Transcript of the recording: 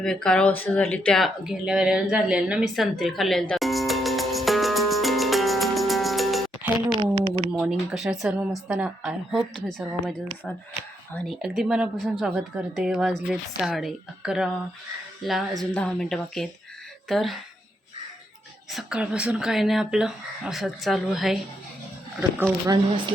बेकार अवस्था झाली. त्या गेल्या वेळेला झालेलं ना, मी संत्रे खाल्लेलं. Hello, good morning. कशा सर्व? मस्त ना? I hope तुम्ही सर्व मजेत असाल आणि अगदी मनापासून स्वागत करते. वाजलेत 11:30ला, अजून 10 मिनटं बाकी आहेत. तर सकाळपासून काय नाही, आपलं असंच चालू आहे. इकडं गौरांनी.